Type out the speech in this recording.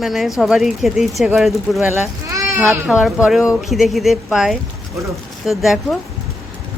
মানে সবারই খেতে ইচ্ছে করে দুপুরবেলা, ভাত খাওয়ার পরেও খিদে খিদে পায়। তো দেখো।